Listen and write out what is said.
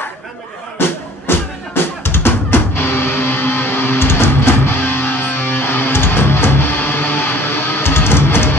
(no speech)